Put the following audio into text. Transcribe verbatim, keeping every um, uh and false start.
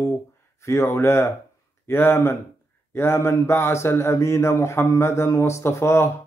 في علاه. يا من يا من بعث الأمين محمدا واصطفاه.